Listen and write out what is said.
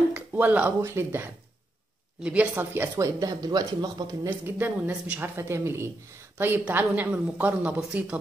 ولا أروح للذهب؟ اللي بيحصل في أسواق الذهب دلوقتي ملخبط الناس جدا، والناس مش عارفة تعمل إيه. طيب تعالوا نعمل مقارنة بسيطة.